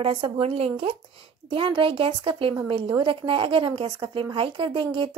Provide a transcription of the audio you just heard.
थोड़ा सा भून लेंगे। ध्यान रहे गैस का फ्लेम हमें लो रखना है। अगर हम गैस का फ्लेम हाई कर देंगे तो